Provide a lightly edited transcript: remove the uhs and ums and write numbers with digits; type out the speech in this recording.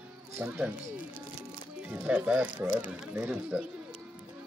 Sometimes he felt bad for other natives that